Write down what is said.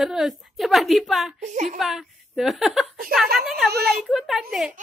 Terus, coba Dipa, Dipa. Tuh. Tangannya nggak boleh ikutan deh.